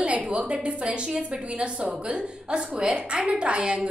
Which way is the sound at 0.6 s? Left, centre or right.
Right.